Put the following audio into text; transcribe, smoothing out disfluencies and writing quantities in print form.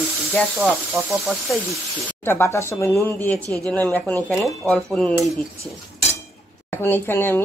Gas off, of অবস্থায় দিচ্ছি। এটা বাটার সময় নুন দিয়েছি, এই জন্য আমি এখন এখানে অল্প নুনই দিচ্ছি। এখন এখানে আমি